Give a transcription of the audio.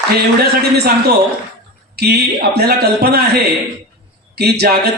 हे एवढ्यासाठी मी सांगतो की आपल्याला कल्पना आहे की जागतिक.